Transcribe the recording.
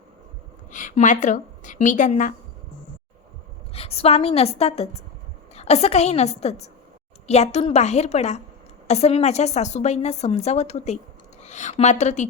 मात्र मी त्यांना स्वामी नसतातच, असं काही नसतंच, यातून बाहेर पडा असं मी माझ्या सासूबाईंना समजावत होते. मात्र ती.